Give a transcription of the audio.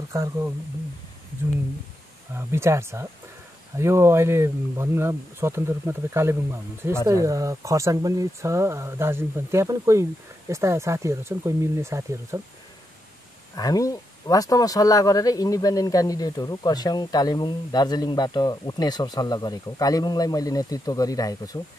सरकारको जुन विचार छ, यो अहिले भनौँ न स्वतन्त्र रूपमा तपाईँ कालेबुङमा हुनुहुन्छ, यस्तै खरसाङ पनि छ, दार्जिलिङ पनि, त्यहाँ पनि कोही यस्ता साथीहरू छन्, कोही मिल्ने साथीहरू छन्? हामी वास्तवमा सल्लाह गरेर इन्डिपेन्डेन्ट क्यान्डिडेटहरू खरसाङ, कालेबुङ, दार्जिलिङबाट उठ्ने सल्लाह गरेको। कालेबुङलाई मैले नेतृत्व गरिरहेको छु।